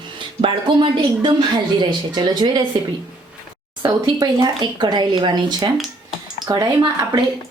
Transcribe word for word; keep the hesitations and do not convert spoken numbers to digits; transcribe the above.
બાળકો માટે એકદમ હેલ્ધી રહેશે. ચલો જોઈએ રેસીપી. સૌથી પહેલાં એક કઢાઈ લેવાની છે. કઢાઈમાં આપણે